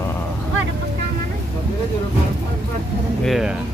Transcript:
Oh, ada pos keamanan. Iya.